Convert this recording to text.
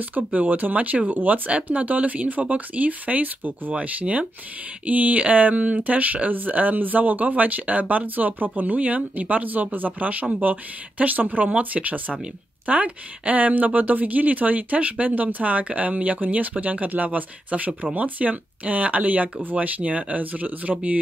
Wszystko było. To macie WhatsApp na dole w infobox i Facebook właśnie. I też załogować bardzo proponuję i bardzo zapraszam, bo też są promocje czasami. Tak? No bo do Wigilii to i też będą tak, jako niespodzianka dla Was zawsze promocje, ale jak właśnie zrobi.